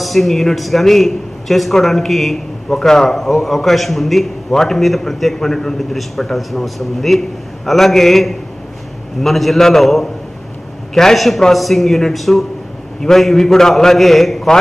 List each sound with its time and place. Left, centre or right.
0.0 s a man's voice: centre